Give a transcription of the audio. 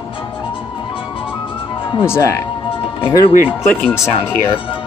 What was that? I heard a weird clicking sound here.